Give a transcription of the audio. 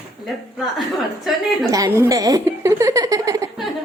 രണ്ട്.